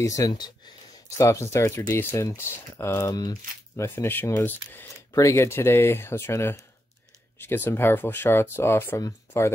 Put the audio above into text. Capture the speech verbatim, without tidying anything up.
Decent. Stops and starts were decent. Um, my finishing was pretty good today. I was trying to just get some powerful shots off from farther.